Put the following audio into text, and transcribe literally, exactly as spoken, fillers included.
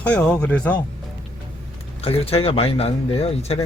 커요. 그래서 가격 차이가 많이 나는데요. 이 차량.